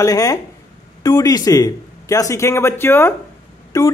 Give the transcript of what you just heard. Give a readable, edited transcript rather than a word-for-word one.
वाले हैं 2D shape. क्या सीखेंगे बच्चों? 2D।